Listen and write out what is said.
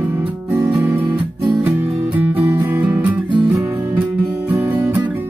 (no speech)